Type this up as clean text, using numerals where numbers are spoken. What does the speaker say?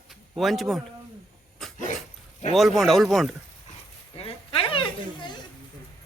ಒಂಚ್ pound whole pound ಅವಲ್ pound.